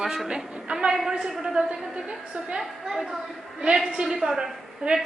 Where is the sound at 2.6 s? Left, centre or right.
Centre.